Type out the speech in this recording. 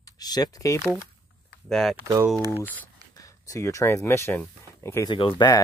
Shift cable that goes to your transmission in case it goes bad.